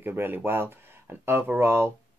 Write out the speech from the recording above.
Really well, and overall,